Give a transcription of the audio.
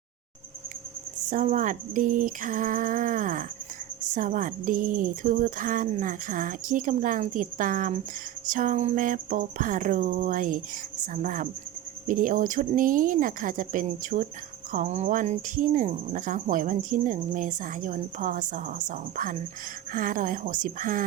สวัสดีค่ะ สวัสดีทุกท่านนะคะที่กำลังติดตามช่องแม่โป๊พารวยสำหรับ วิดีโอชุดนี้นะคะจะเป็นชุดของวันที่1นะคะหวยวันที่ 1 เมษายน พศ 2565